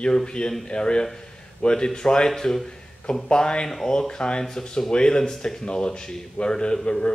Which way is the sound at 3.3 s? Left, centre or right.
Left.